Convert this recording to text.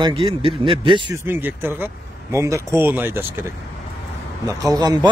Анан кийин бир не 500 000 гектарга момундай коон айдаш керек. Мына калган.